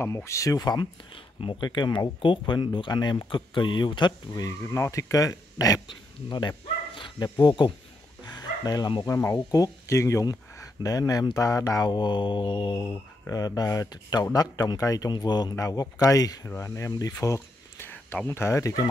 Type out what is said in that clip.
Là một siêu phẩm, một cái mẫu cuốc phải được anh em cực kỳ yêu thích vì nó thiết kế đẹp, nó đẹp, đẹp vô cùng. Đây là một cái mẫu cuốc chuyên dụng để anh em ta đào trồng đất, trồng cây trong vườn, đào gốc cây rồi anh em đi phượt. Tổng thể thì cái